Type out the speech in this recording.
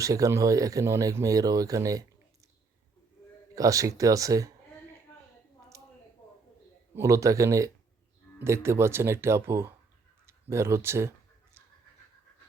শেখানো হয়। এখানে অনেক মেয়েরাও এখানে কাজ শিখতে আছে। মূলত এখানে দেখতে পাচ্ছেন একটি আপু বের হচ্ছে।